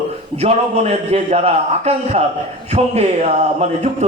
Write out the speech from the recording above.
জনগণের যে যারা আকাঙ্ক্ষার সঙ্গে মানে যুক্ত।